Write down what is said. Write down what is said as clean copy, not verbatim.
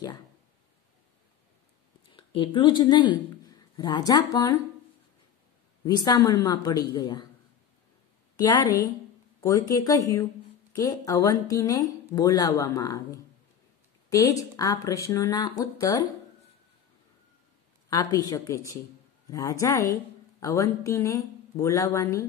એટલું જ નહીં, રાજા પણ વિસામણમાં પડી ગયા. ત્યારે કોઈકે કહ્યું કે અવંતીને બોલાવવામાં આવે, તે જ આ પ્રશ્નોના ઉત્તર આપી શકે છે. રાજાએ અવંતીને બોલાવવાની.